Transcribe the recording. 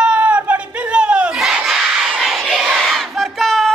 బడి పిల్లలం. సర్కార్.